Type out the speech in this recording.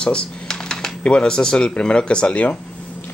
Y bueno, este es el primero que salió.